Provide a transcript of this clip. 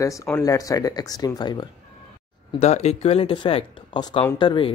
On left side extreme fiber. The equivalent effect of counterweight.